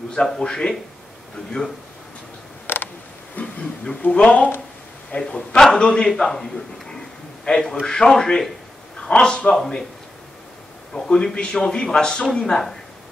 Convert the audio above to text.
Nous approcher de Dieu. Nous pouvons être pardonnés par Dieu, être changés, transformés, pour que nous puissions vivre à son image.